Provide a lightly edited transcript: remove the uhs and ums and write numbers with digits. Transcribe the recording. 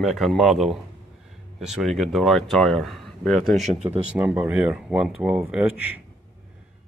Make and model. This way you get the right tire. Pay attention to this number here, 112H.